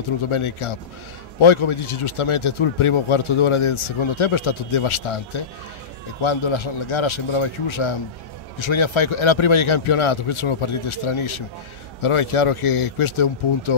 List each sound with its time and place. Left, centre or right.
0.3 s a man's voice: left
6.2 s a man's voice: left